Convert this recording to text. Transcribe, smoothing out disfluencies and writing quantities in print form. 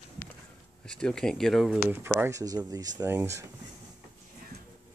I still can't get over the prices of these things.